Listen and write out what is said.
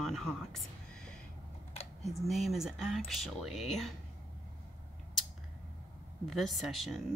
Hawks. His name is actually The Sessions.